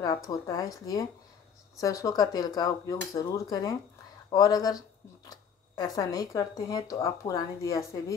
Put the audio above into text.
प्राप्त होता है। इसलिए सरसों का तेल का उपयोग ज़रूर करें और अगर ऐसा नहीं करते हैं तो आप पुरानी दिया से भी।